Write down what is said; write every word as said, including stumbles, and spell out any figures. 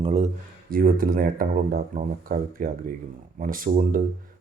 നിങ്ങൾ ജീവിതത്തിൽ നേട്ടങ്ങളുണ്ടാക്കണമെന്നൊക്കെ ആ വ്യക്തി ആഗ്രഹിക്കുന്നു. മനസ്സുകൊണ്ട്.